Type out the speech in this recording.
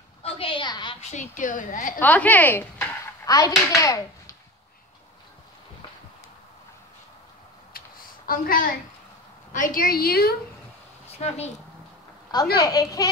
Okay, yeah, I actually do that. Okay, I do dare. Kyler, I dare you. It's not me. Okay, no. It can't.